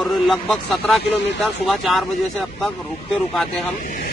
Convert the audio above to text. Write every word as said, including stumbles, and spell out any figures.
और लगभग सत्रह किलोमीटर सुबह चार बजे से अब तक रुकते रुकाते हम।